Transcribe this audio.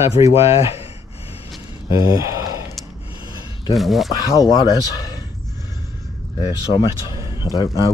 Everywhere. Don't know what the hell that is. Summit. I don't know.